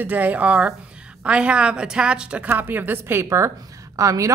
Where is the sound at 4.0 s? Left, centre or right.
Right.